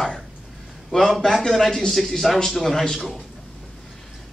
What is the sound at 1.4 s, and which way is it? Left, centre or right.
A man's voice, centre.